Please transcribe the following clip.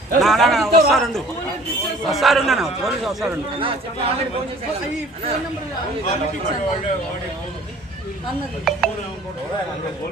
వస్తారండు, వస్తారండి అన్న, పోలీసు వస్తారండి. ఫోన్ నెంబర్ అన్నది.